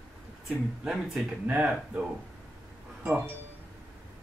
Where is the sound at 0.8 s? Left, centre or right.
Centre.